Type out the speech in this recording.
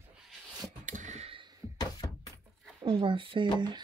On va faire.